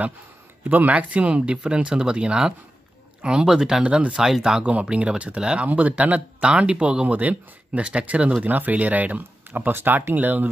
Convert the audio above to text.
இப்போ maximum difference வந்து பார்த்திங்கன்னா 50 டன்னு தான் இந்த சாயில் தாங்கும் அப்படிங்கிற பட்சத்தில் 50 டன்னை தாண்டி போகும்போது இந்த ஸ்ட்ரக்சர் வந்து பார்த்திங்கன்னா ஃபெயிலியர் ஆகிடும். அப்போ ஸ்டார்டிங்கில் வந்து